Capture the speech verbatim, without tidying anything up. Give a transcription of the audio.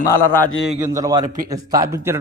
రాజయోగేంద్రుల వారి స్థాపించిన.